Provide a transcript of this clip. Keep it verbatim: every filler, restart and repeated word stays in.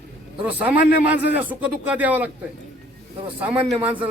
सर्वसामान्य माणसाच्या सुखदुःखात यावं लागतंय. सर्वसामान्य माणसाला.